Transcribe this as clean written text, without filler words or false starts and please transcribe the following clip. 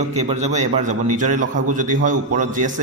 কেইবাৰ যাব? এবাৰ যাব। নিজৰে লসাগু যদি হয়, ওপৰত যি আছে।